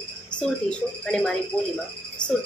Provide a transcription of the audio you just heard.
સુરતી છું અને મારી બોલીમાં સુરતી.